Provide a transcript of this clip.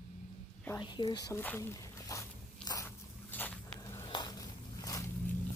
I hear something.